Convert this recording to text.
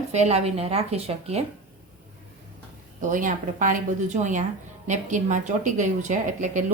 ફેલાવીને રાખી શકીએ. તો અહીંયા આપણે પાણી બધું જો અહીંયા નેપકિનમાં ચોંટી ગયું છે, એટલે કે.